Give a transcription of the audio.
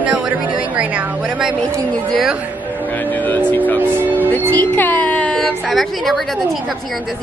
No, what are we doing right now? What am I making you do? We're going to do the teacups. The teacups. I've actually never done the teacups here in Disney.